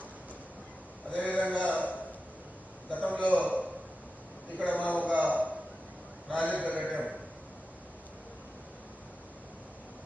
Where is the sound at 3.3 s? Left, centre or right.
Right.